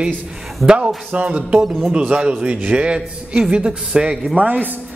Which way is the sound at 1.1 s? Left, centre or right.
Right.